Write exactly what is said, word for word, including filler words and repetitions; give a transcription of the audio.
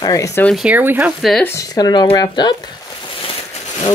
All right, so in here we have this. She's got it all wrapped up.